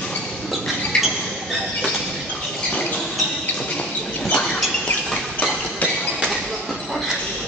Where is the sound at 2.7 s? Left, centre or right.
Left.